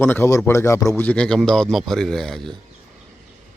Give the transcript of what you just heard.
લોકોને ખબર પડે કે આ પ્રભુજી કંઈક અમદાવાદમાં ફરી રહ્યા છે.